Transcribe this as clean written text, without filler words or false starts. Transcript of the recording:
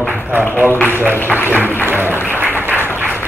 All these Christian.